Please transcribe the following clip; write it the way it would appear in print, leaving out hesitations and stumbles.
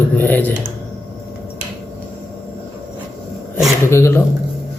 এই যে ঢুকে গেল।